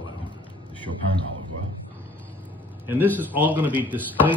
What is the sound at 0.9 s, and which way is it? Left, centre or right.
Speech, right.